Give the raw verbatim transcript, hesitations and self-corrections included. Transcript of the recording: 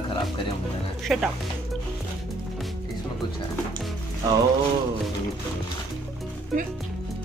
खराब करे हमने। Shut up. इसमें कुछ है। ओह।